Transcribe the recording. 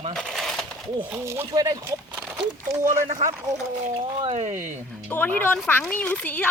มา โอ้โหช่วยได้ครบทุกตัวเลยนะครับ โอ้โห ตัวที่โดนฝังนี่อยู่สี